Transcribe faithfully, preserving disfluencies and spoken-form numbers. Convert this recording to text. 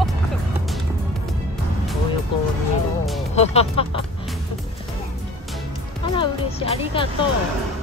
東横も見える。あら、嬉しい。ありがとう。